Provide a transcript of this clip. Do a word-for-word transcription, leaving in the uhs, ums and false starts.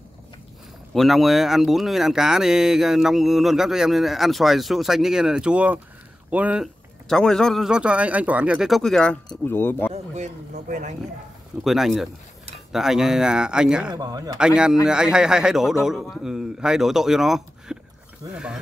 Ôi Nong ơi, ăn bún với ăn cá đi, Nong luôn gắp cho em ăn xoài xanh cái kia là chua. Ôi cháu ơi, rót rót cho anh anh Toản kìa cái cốc kia kìa. Ui dồi, bỏ. Nó quên, nó quên anh ấy. Quên anh rồi. Tại anh là anh anh ăn anh hay hay hay đổ đổ hay đổ tội cho nó.